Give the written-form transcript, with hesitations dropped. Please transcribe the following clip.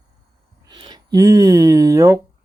이욕.